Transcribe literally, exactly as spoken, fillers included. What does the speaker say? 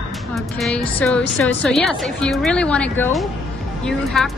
Okay, so so so yes, if you really want to go, you have.